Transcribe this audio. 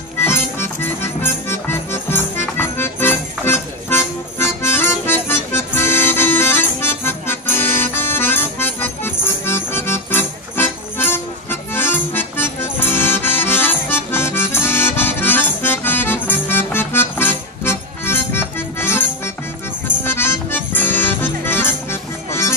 (no speech)